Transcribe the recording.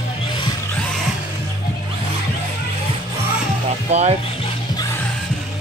Got 5.